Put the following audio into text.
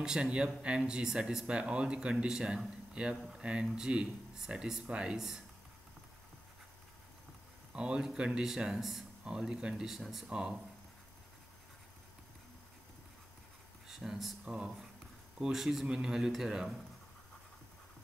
Function f and g satisfy all the condition. F and g satisfies all the conditions of Cauchy's mean value theorem.